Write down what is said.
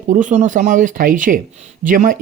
પુરુષોનો સમાવેશ થાય છે, જેમાં.